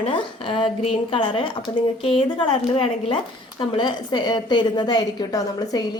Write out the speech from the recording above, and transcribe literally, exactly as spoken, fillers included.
Green colour. അപ്പോൾ നിങ്ങൾക്ക് ഏത് കളറിൽ വേണമെങ്കിൽ നമ്മൾ തരുന്നതായിരിക്കും കേട്ടോ. നമ്മൾ സെയിൽ.